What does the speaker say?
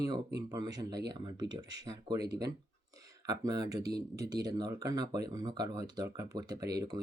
Information লাগে আমার ভিডিওটা শেয়ার করে দিবেন। আপনার যদি যদি এটা দরকার না পড়ে, অন্য কারো হয়তো দরকার পড়তে পারে এরকম।